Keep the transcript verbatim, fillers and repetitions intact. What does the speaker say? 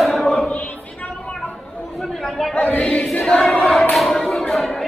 வீசி நறுமணம் பூசுமிடங்கள்.